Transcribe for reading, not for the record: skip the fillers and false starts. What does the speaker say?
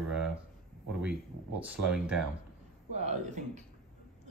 What's slowing down? Well, I think.